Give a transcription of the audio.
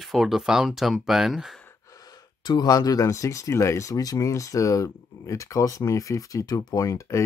For the fountain pen, 260 lei, which means it cost me 52.8